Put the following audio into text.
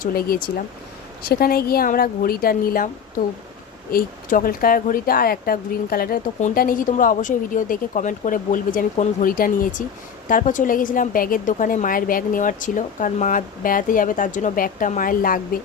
চলে গিয়েছিলাম। সেখানে গিয়ে আমরা ঘড়িটা নিলাম। তো এই চকলেট কালার ঘড়িটা আর একটা গ্রিন কালারের, তো কোনটা নিয়েছি তোমরা অবশ্যই ভিডিও দেখে কমেন্ট করে বলবে যে আমি কোন ঘড়িটা নিয়েছি। তারপর চলে গেছিলাম ব্যাগের দোকানে, মায়ের ব্যাগ নেওয়ার ছিল, কারণ মা বেড়াতে যাবে, তার জন্য ব্যাগটা মায়ের লাগবে।